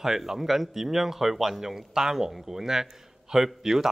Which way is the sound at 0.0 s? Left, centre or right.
Centre.